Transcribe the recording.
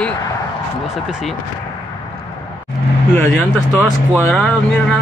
Yo sé que sí. Las llantas todas cuadradas, miren nada.